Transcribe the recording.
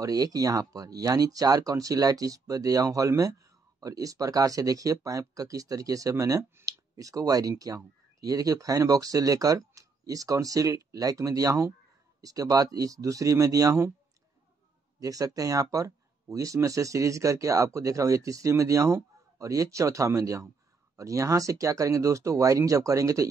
और एक यहाँ पर, यानी 4 कौंसिल लाइट इस पर दिया हूँ हॉल में। और इस प्रकार से देखिए पाइप का किस तरीके से मैंने इसको वायरिंग किया हूँ। ये देखिए फैन बॉक्स से लेकर इस कौंसिल लाइट में दिया हूँ, इसके बाद इस दूसरी में दिया हूँ, देख सकते हैं यहाँ पर। इसमें से सीरीज करके आपको देख रहा हूँ, ये तीसरी में दिया हूँ और ये चौथा में दिया हूँ। और यहाँ से क्या करेंगे दोस्तों, वायरिंग जब करेंगे तो।